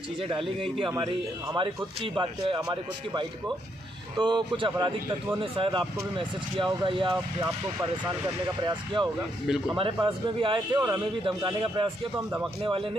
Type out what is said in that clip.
चीज़ें डाली गई थी हमारी खुद की बातें, हमारी खुद की बाइट को, तो कुछ आपराधिक तत्वों ने शायद आपको भी मैसेज किया होगा या आपको परेशान करने का प्रयास किया होगा। बिल्कुल। हमारे पास में भी आए थे और हमें भी धमकाने का प्रयास किया, तो हम धमकने वाले नहीं।